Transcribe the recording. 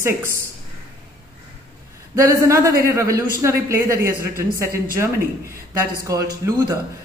There is another very revolutionary play that he has written set in Germany that is called Luther.